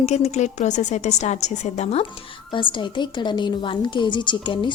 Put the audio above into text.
ఇంకెందుకు late, process అయితే start చేసేద్దామా. ఫస్ట్ అయితే ఇక్కడ నేను 1 kg చికెన్ని